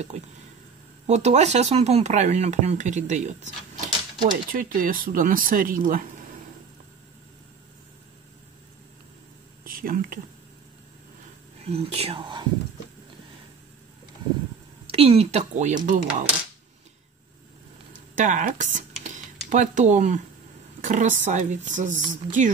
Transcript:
Такой. Вот у вас сейчас он, по-моему, правильно прям передается. Ой, а что это я сюда насорила? Чем-то. Ничего. И не такое бывало. Такс. Потом красавица с